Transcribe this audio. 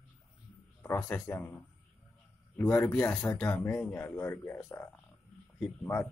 Proses yang luar biasa damainya, luar biasa hikmat.